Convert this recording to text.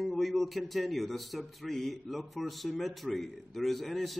We will continue the step 3, look for symmetry. There is any